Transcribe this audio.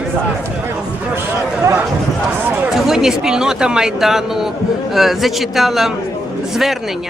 Сьогодні спільнота Майдану зачитала звернення.